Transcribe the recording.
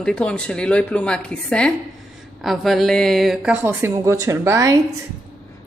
הקונדיטורים שלי לא ייפלו מהכיסא, אבל ככה עושים עוגות של בית.